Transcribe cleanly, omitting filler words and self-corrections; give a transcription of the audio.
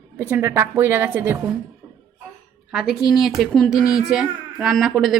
পেছনটা টাক পইরা গেছে দেখুন। হাতে কি নিয়েছে, খুন্তি নিয়েছে, রান্না করে দেবে।